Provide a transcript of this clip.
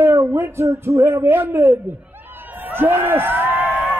Winter to have ended. Join us.